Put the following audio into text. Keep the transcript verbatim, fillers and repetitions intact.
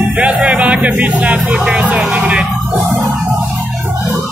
Raspberry vodka, peach schnapps, blue curacao, and lemonade.